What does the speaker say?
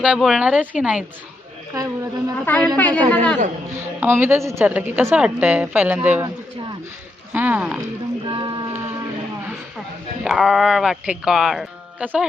काय बोलणार आहेस की नाहीच? काय बोलत मी आता पहिल्यांदाच आले. मग मी तेच विचारलं की कसं वाटतंय पहिल्यांदा येऊन? छान. हां. एकदम गार मस्त. गार वाटते, गार. कसं?